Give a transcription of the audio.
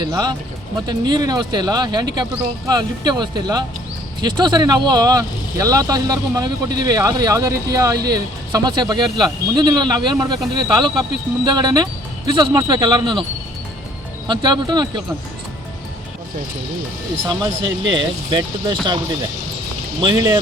ಇಲ್ಲ, ಮತ್ತು ನೀರಿನ ವ್ಯವಸ್ಥೆ ಇಲ್ಲ, ಹ್ಯಾಂಡಿಕ್ಯಾಪ್ಡ್ ಲಿಫ್ಟ್ ವ್ಯವಸ್ಥೆ ಇಲ್ಲ. ಎಷ್ಟೋ ಸರಿ ನಾವು ಎಲ್ಲ ತಹಸೀಲ್ದಾರ್ಗೂ ಮನವಿ ಕೊಟ್ಟಿದ್ದೀವಿ, ಆದರೆ ಯಾವುದೇ ರೀತಿಯ ಇಲ್ಲಿ ಸಮಸ್ಯೆ ಬಗೆಹರಿದಿಲ್ಲ. ಮುಂದಿನ ದಿನಗಳಲ್ಲಿ ನಾವು ಏನು ಮಾಡಬೇಕಂದ್ರೆ ತಾಲೂಕು ಆಫೀಸ್ ಮುಂದೆಗಡೆನೇ ರಿಸರ್ಚ್ ಮಾಡಿಸ್ಬೇಕು ಎಲ್ಲರನ್ನೂ ಅಂತೇಳ್ಬಿಟ್ಟು ನಾನು ಕೇಳ್ಕೊಂತೀನಿ. ಈ ಸಮಸ್ಯೆ ಇಲ್ಲಿ ಬೆಟ್ಟದಷ್ಟು ಆಗ್ಬಿಟ್ಟಿದೆ. ಮಹಿಳೆಯರು.